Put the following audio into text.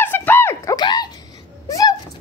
Jurassic Park, okay? So.